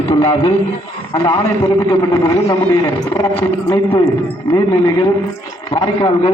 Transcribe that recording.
அந்த ஆணை பிறப்பிக்கப்பட்ட பிறகு நம்முடைய ஊராட்சி அனைத்து நீர்நிலைகள், வாய்க்கால்கள்.